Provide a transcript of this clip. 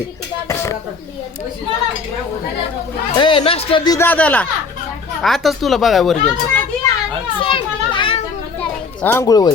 ए, नाश्ता दी दादाला. आताच तुला बघा वर गेलो. आंघोळ वय.